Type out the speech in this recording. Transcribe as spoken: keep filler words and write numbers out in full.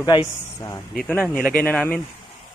Guys, ah, dito na, nilagay na namin.